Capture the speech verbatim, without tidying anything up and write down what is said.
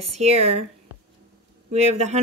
Here we have the